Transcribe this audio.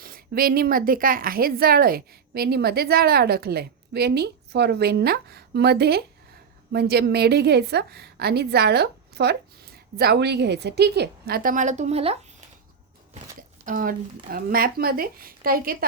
वेणीमध्ये काय आहे? जाळं आहे. वेणीमध्ये जाळं अडकलं आहे. वेणी फॉर वेण्णा, मध्ये म्हणजे मेढे घ्यायचं आणि जाळं फॉर जावळी घ्यायचं. ठीक आहे. आता मला तुम्हाला मॅपमध्ये काही काही.